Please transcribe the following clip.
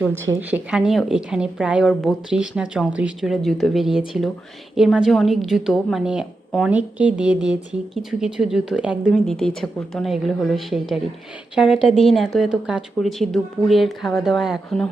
চলছে, সেখানেও এখানে প্রায় ওর 32 না 34 জোড়া জুতো বেরিয়েছিল। এর মাঝে অনেক জুতো মানে অনেককেই দিয়ে দিয়েছি, কিছু কিছু জুতো একদমই দিতে ইচ্ছা করতো না, এগুলো হলো সেইটারই। সারাটা দিন এত এত কাজ করেছি, দুপুরের খাওয়া দাওয়া এখনও।